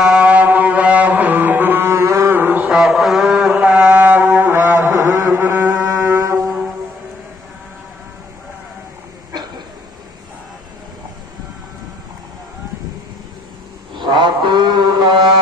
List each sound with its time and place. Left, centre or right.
0.0 s music: centre
2.7 s a sound: centre
3.4 s music: centre; by 5.4 s right
5.4 s music: right
5.7 s music: right
13.9 s a sound: right